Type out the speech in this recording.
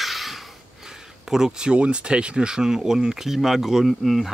Produktionstechnischen und Klimagründen.